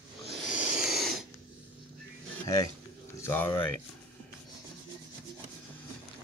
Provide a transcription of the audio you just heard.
Hey, it's alright.